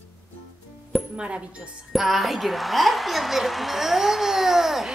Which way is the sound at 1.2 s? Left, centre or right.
Right.